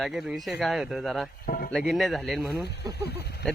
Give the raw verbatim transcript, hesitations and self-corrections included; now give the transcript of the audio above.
लगेच विषय काय होतो, जरा लगीन नाही झाले म्हणून.